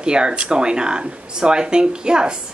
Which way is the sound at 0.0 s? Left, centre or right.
Right.